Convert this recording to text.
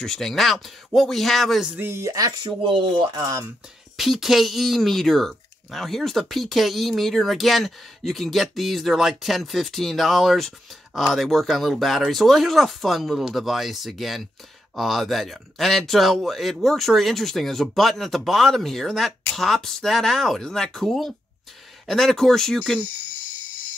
Interesting. Now, what we have is the actual PKE meter. Now, here's the PKE meter, and again, you can get these. They're like $10, $15. They work on little batteries. So, well, here's a fun little device again. And it works very interesting. There's a button at the bottom here, and that pops that out. Isn't that cool? And then, of course, you can